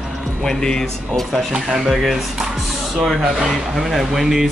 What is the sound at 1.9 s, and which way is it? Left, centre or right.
Speech, centre.